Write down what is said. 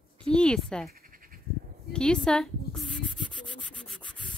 Киса. Киса.